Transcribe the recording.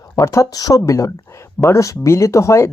অর্থাৎ সম্মিলন। মানুষ মিলিত হয়।